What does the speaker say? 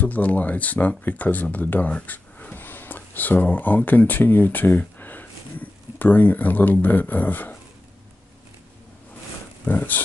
Of the lights, not because of the darks. So I'll continue to bring a little bit of that.